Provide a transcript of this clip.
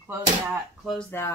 Close that, close that.